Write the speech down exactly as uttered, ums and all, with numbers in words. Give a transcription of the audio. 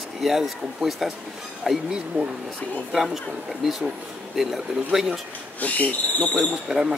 Ya descompuestas, ahí mismo las encontramos con el permiso de, la, de los dueños, porque no podemos esperar más.